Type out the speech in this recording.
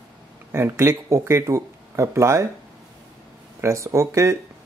And click OK to apply. Press OK.